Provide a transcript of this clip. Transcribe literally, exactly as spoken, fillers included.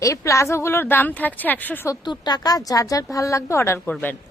এই প্লাজোগুলোর দাম থাকছে একশো সত্তর টাকা। যার যার ভাল লাগবে অর্ডার করবেন।